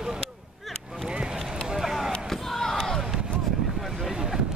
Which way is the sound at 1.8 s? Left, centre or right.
Centre.